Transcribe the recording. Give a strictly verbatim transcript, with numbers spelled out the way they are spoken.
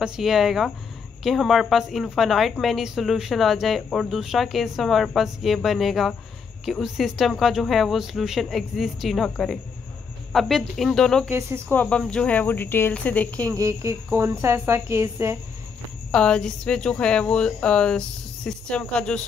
पास ये आएगा कि हमारे पास infinite many solution आ जाए और दूसरा केस हमारे पास ये बनेगा कि उस सिस्टम का जो है वो सोल्यूशन एग्जिस्ट ही ना करे। अब इन दोनों केसेस को अब हम जो है वो डिटेल से देखेंगे कि कौन सा ऐसा केस है जिसमें जो है वो सिस्टम का जो।